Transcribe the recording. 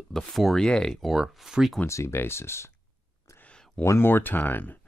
the Fourier or frequency basis. One more time.